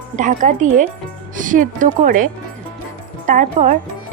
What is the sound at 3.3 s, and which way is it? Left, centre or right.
Speech, right.